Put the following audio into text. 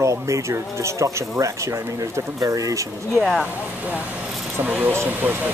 All major destruction wrecks, you know what I mean? There's different variations. Yeah, yeah. Some are real simplistic.